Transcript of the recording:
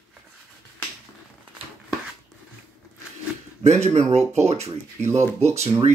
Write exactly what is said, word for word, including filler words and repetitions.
Benjamin wrote poetry. He loved books and reading.